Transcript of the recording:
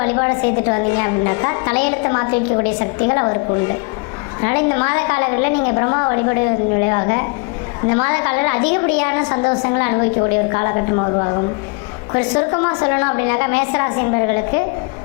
வழிபாடு செய்துட்டு வந்தீங்க அப்படின்னாக்கா தலையெழுத்தை மாற்றி வைக்கக்கூடிய சக்திகள் அவருக்கு உண்டு. அதனால் இந்த மாத காலங்களில் நீங்கள் பிரம்மா வழிபடுவதன் விளைவாக இந்த மாத காலத்தில் அதிகப்படியான சந்தோஷங்களை அனுபவிக்கக்கூடிய ஒரு காலகட்டமாக உருவாகும். ஒரு சுருக்கமாக சொல்லணும் அப்படின்னாக்கா மேசராசி என்பவர்களுக்கு